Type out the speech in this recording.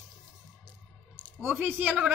Official.